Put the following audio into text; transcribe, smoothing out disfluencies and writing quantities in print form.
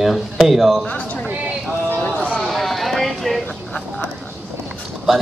Hey y'all. My